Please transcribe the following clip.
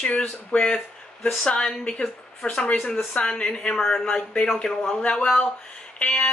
Issues with the son, because for some reason the son and him are like, they don't get along that well. And